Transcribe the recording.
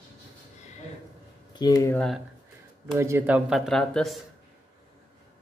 Gila, 2.400.000.